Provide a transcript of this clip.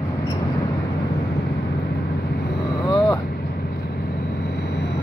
Oh.